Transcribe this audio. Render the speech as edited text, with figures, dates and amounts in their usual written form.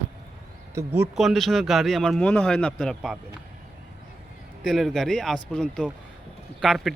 তো গুড কন্ডিশনের গাড়ি আমার মনে হয় না আপনারা পাবেন। তেলের গাড়ি আজ পর্যন্ত কার্পেট।